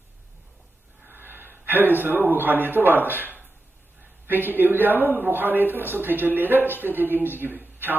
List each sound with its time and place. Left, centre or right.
1.0 s a man's voice: right